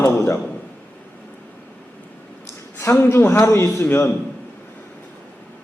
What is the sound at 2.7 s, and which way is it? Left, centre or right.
A man's voice, left.